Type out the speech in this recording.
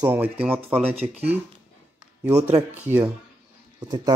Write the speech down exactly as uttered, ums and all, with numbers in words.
Som, ele tem um alto-falante aqui e outro aqui, ó. Vou tentar.